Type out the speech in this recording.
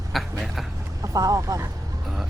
อ่ะไหนอ่ะ เอาฝาออกก่อน เออ